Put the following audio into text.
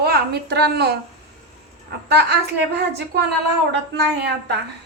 वा मित्रांनो, आता असले भाजी कोणाला आवडत नाही आता.